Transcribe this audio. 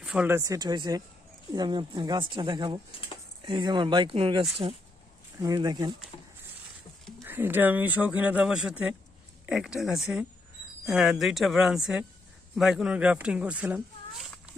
ফলটা সেট হয়েছে। এই যে আমি আপনার গাছটা দেখাবো। এই যে আমার বাইকুনুর গাছটা, আমি দেখেন, এটা আমি শৌখিনতাবশত একটা গাছে দুইটা ব্রাঞ্চে বাইকুনুর গ্রাফটিং করছিলাম।